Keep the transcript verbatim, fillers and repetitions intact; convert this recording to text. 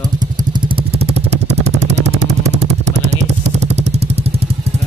Talagang malangis.